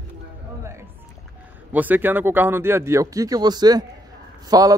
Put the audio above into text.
Conversa. Você que anda com o carro no dia a dia, o que que você fala